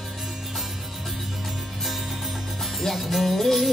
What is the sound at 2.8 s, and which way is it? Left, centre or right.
Music, centre.